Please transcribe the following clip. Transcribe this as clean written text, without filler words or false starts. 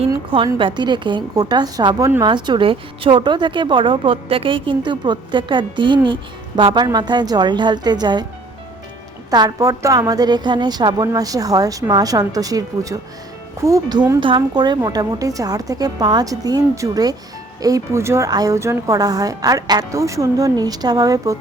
দিনক্ষণ ব্যতি রেখে গোটা শ্রাবণ মাস জুড়ে ছোট থেকে বড় প্রত্যেকেই কিন্তু প্রত্যেকটা দিনই বাবার মাথায় জল ঢালতে যায়। তারপর তো আমাদের এখানে শ্রাবণ মাসে হয় মা সন্তোষীর পুজো। খুব ধুমধাম করে মোটামুটি 4 থেকে 5 দিন জুড়ে এই পুজোর আয়োজন করা হয়। আর এত সুন্দর নিষ্ঠাভাবে।